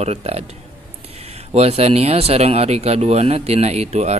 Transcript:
Murtad. Wasaniha sareng ari kaduana tina itu.